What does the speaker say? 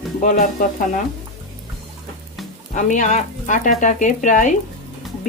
বলার কথা না। আমি আটাটাকে প্রায়